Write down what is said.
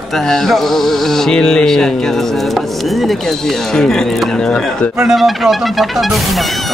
Det här och Chili. Käka alltså, basilika till Chilinötter. För när man pratar om pattar då får man.